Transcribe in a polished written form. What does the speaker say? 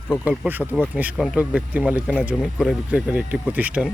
প্রকল্প শতভাগ নিষ্কণ্টক ব্যক্তি মালিকানা জমি ক্রয় বিক্রয়কারী একটি প্রতিষ্ঠান।